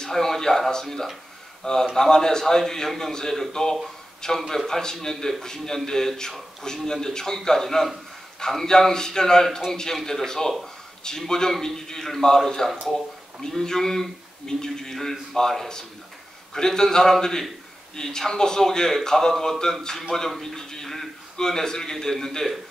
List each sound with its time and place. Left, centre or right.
0.0 s a sound: centre
1.6 s a man's voice: centre
4.6 s a man's voice: centre